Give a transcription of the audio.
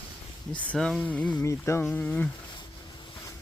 이상입니다.